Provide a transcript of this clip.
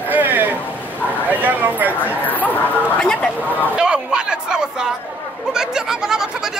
Ɛyɛ long ati. Ɛnyɛ dɛ. Ɛwɔ ho na kyerɛ wo saa. Wobɛdi ama nkɔla bɛka bɛdi.